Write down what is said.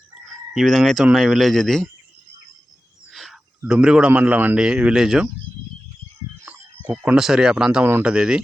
ఈ విధంగా అయితే ఉన్నాయి విలేజ్ ఇది. డుంబ్రిగూడ మండలం అండి విలేజ్. కొండసరి ఆ ప్రాంతంలో ఉంటుంది ఇది.